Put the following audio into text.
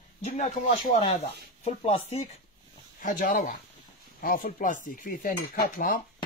جبنا لكم l'hachoir هذا في البلاستيك، حاجة روعه. هاو في البلاستيك، فيه ثاني quatre lames.